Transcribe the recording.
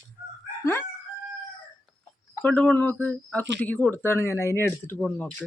കൊണ്ടുപോകണം നോക്ക്. ആ കുട്ടിക്ക് കൊടുത്താണ് ഞാൻ, അതിനെ എടുത്തിട്ട് പോകണം നോക്ക്.